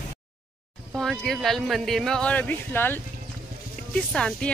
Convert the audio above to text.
पहुंच गए फिलहाल मंदिर में और अभी फिलहाल इतनी शांति।